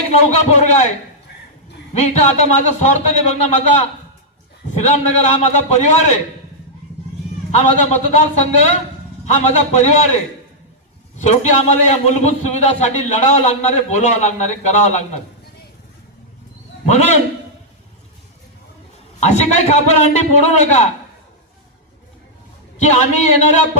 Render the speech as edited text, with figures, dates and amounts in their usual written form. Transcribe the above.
एक नौका पोरगा आहे. मी इथं आता माझा स्वार्थ नाही बघणार. माझा श्रीरामनगर हा माझा परिवार आहे, हा माझा मतदारसंघ, हा माझा परिवार आहे. शेवटी आम्हाला या मूलभूत सुविधासाठी लढावं लागणार आहे, बोलावं लागणार आहे, करावं लागणार आहे. म्हणून अशी काही खापर अंडी फोडू नका की आम्ही येणाऱ्या.